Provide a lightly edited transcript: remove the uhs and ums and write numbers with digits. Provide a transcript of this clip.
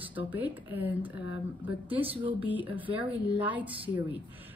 Topic, and but this will be a very light series.